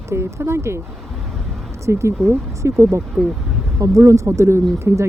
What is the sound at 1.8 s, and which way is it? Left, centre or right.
Speech, right.